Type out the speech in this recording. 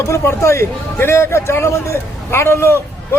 డబ్బులు పడతాయి. తెలియక చాలా మంది ఆడళ్ళు.